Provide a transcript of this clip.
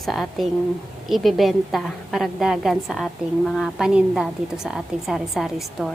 Sa ating ibebenta, karagdagan sa ating mga paninda dito sa ating sari-sari store.